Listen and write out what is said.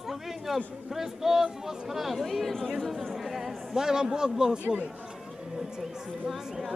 Благословінням Христос воскрес! Най вам Бог благословить.